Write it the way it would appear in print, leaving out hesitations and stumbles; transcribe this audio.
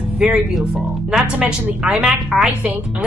Very beautiful. Not to mention the iMac, I think, I'm